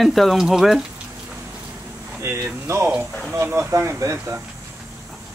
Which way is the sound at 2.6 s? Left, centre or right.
Right.